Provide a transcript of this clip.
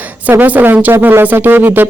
सभासदांच्या भल्यासाठी हे विद्यापीठ.